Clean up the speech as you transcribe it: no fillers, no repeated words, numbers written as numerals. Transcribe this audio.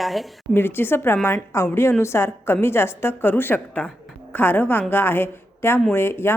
आहे. मिरचीचं प्रमाण आवडीनुसार कमी जास्त करू शकता. खारं वांगं आहे त्यामुळे या.